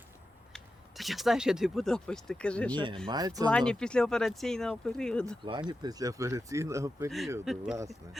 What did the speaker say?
Та я знаю, що я тобі подобаюсь, ти кажи, що Ні, мається в плані післяопераційного періоду. В плані післяопераційного періоду, власне.